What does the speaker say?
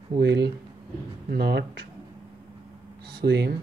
Will not swim.